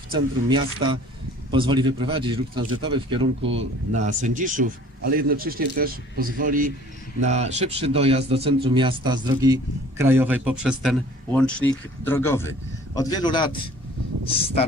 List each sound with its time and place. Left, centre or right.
0.1 s a man's voice: centre